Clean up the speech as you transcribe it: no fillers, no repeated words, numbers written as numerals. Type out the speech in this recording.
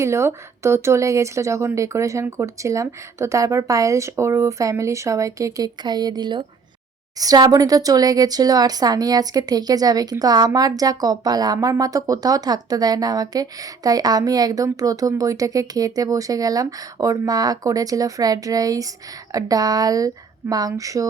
তো চলে গেছিলো যখন ডেকোরেশন করছিলাম। তো তারপর পায়েল ওর ফ্যামিলির সবাইকে কেক খাইয়ে দিল। শ্রাবণী তো চলে গেছিলো আর সানি আজকে থেকে যাবে, কিন্তু আমার যা কপাল, আমার মা তো কোথাও থাকতে দেয় না আমাকে। তাই আমি একদম প্রথম বইটাকে খেতে বসে গেলাম। ওর মা করেছিল ফ্রায়েড রাইস, ডাল, মাংস।